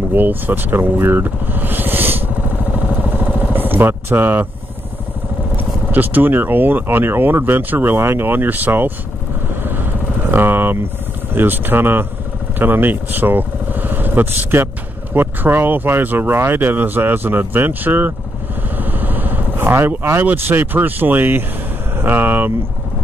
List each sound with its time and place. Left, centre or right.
0.1 s speech: right
3.2 s vehicle: right
5.9 s speech: right
9.6 s vehicle: right
10.3 s speech: right
18.8 s vehicle: right
20.0 s speech: right